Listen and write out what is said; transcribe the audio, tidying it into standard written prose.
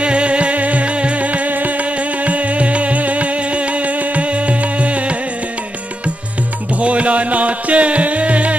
भोला नाचे।